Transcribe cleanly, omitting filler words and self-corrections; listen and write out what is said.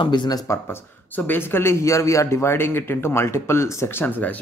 Business purpose. So basically here we are dividing it into multiple sections, guys.